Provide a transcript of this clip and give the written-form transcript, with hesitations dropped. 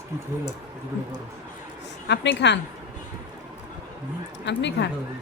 আপনি খান, আপনি খান।